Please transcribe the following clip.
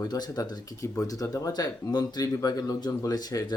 বৈধ আছে তাদেরকে কি বৈধতা দেওয়া যায়? মন্ত্রী বিভাগের লোকজন বলেছে যে।